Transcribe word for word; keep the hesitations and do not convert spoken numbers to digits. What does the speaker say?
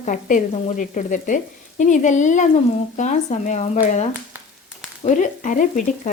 Cut ചെയ്തതും കൂടി ഇട്ട് കൊടുത്തിട്ട് ഇനി ഇതെല്ലാം ഒന്ന് മൂക്കാൻ സമയമാകുമ്പോഴതാ ഒരു അര പിടി.